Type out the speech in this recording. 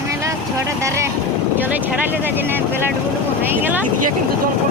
6টার ধারে জলে ছাড়ালে, তার জন্য বেলা ডুবু ডুবু হয়ে গেল। এদিকে কিন্তু জল।